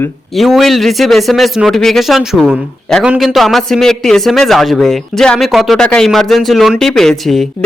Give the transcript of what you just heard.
You will receive SMS notification soon. এখন কিন্তু আমার সিমে একটি SMS আসবে যে আমি কত টাকা ইমার্জেন্সি লোনটি পেয়েছি।